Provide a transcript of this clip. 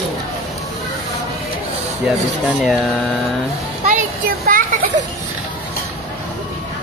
Dihabiskan ya. Mari coba.